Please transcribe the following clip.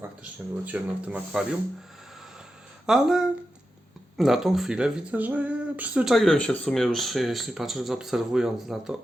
Faktycznie było ciemno w tym akwarium, ale na tą chwilę widzę, że przyzwyczaiłem się w sumie już, jeśli patrząc, obserwując na to.